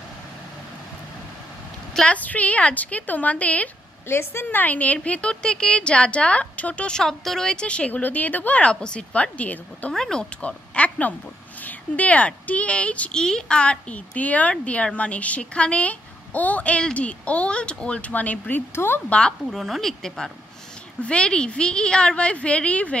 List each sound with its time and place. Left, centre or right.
2.0 s speech: left
4.1 s a woman's voice: left
4.6 s speech: left
7.0 s speech: centre; by 8.5 s left
8.5 s speech: left
9.9 s speech: centre
10.4 s speech: left
13.1 s speech: centre; by 18.6 s left
19.0 s speech: centre
19.4 s speech: centre
21.0 s speech: left